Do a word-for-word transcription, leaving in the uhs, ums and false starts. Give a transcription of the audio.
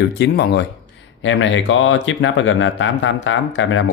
Triệu chín mọi người. Em này thì có chip Snapdragon là tám tám tám, camera.